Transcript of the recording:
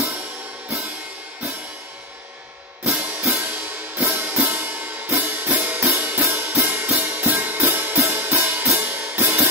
(no speech)